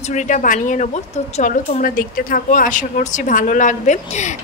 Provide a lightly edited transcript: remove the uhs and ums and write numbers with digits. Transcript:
খিচুড়িটা বানিয়ে নেবো। তো চলো তোমরা দেখতে থাকো, আশা করছি ভালো লাগবে।